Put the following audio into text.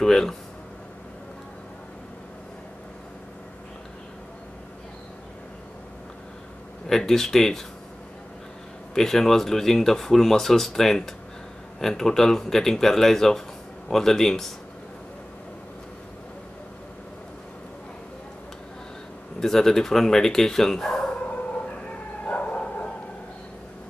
12. At this stage, patient was losing the full muscle strength and total getting paralyzed of all the limbs. These are the different medications.